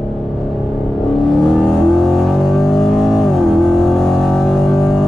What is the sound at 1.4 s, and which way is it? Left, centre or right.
Vehicle, centre.